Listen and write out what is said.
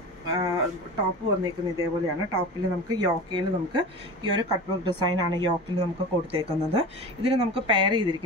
Top വന്നേക്കുന്നത് ഇതേപോലെയാണ്. ടോപ്പിൽ നമുക്ക് യോക്കയിൽ നമുക്ക് ഈ ഒരു കട്ട് വർക്ക് ഡിസൈനാണ് യോക്കിൽ നമുക്ക് കൊടുത്തേക്കുന്നത്. ഇതിന് നമുക്ക് പെയർ ചെയ്തിരിക്കുന്നത്.